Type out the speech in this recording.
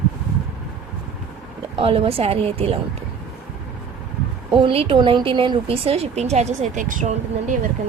All over sari అయితే ఇలా ఉంటుంది. Only ₹299. Shipping charges అయితే ఎక్స్ట్రా ఉంటుందండి. ఎవరికైనా.